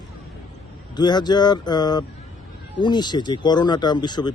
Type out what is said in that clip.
2019-এ যে করোনাটা বিশ্বব্যাপী।